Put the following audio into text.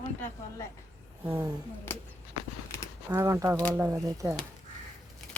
మాగుంటాకు వల్లే. మాగుంటాకు వల్లే కదైతే.